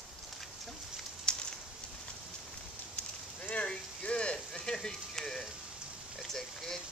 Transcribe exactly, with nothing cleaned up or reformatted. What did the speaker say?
Come. Very good, very good. That's a good